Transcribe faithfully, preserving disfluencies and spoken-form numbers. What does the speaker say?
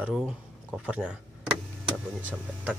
Baru covernya kita bunyi sampai tek.